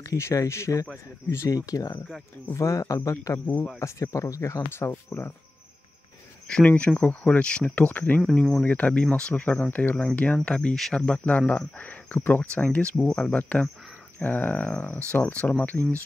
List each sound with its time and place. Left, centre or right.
0.0 s speech: left
1.5 s speech: left
6.4 s speech: centre
13.0 s speech: centre
13.4 s speech: centre